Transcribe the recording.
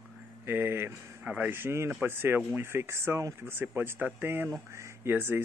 A vagina, pode ser alguma infecção que você pode estar tendo e às vezes.